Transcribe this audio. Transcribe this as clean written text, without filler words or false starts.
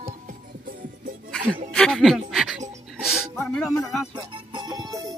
Mar mido mido dance pe.